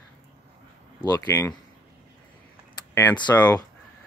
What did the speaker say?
looking. And so